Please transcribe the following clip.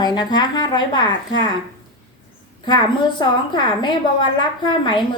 อยนะคะ500 บาทค่ะ ค่ะมือสองค่ะ แม่บวรลักษณ์ผ้าไหมมือ